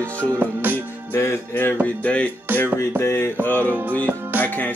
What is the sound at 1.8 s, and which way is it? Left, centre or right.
Music, centre.